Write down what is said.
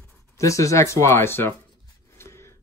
This is XY, so.